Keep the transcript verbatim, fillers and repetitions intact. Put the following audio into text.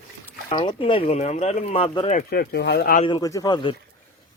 আমার তো নাই না, আমরা হলে মাছ ধরার একশো একশো আজীবন করছি ফল।